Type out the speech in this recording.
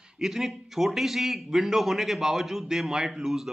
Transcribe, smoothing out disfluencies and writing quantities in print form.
इतनी छोटी सी विंडो होने के बावजूद they might lose the